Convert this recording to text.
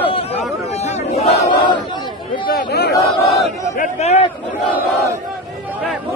Get back!